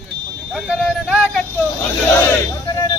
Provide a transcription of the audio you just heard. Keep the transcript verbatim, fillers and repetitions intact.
Doctor నాయకత్వం. Doctor.